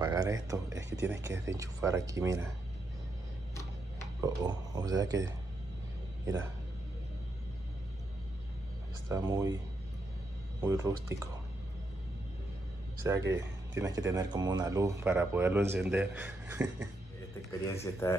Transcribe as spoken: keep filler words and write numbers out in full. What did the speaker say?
Apagar esto es que tienes que desenchufar aquí, mira. Oh, oh, o sea que, mira, está muy, muy rústico. O sea que tienes que tener como una luz para poderlo encender. Esta experiencia está.